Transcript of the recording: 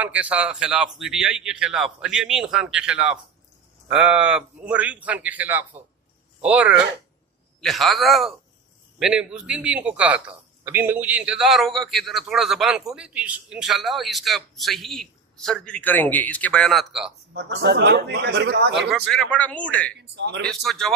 के खिलाफ, PTI के खिलाफ, अली अमीन खान के खिलाफ, उमर अयूब खान के खिलाफ। और लिहाजा मैंने उस दिन भी इनको कहा था, अभी मुझे इंतजार होगा कि ज़रा थोड़ा ज़बान खोले तो इंशाल्लाह इसका सही सर्जरी करेंगे इसके बयानात का। और मेरा बड़ा मूड है इसको जवाब।